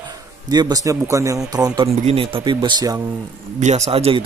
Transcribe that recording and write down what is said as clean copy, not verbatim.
Dia busnya bukan yang tronton begini, tapi bus yang biasa aja gitu.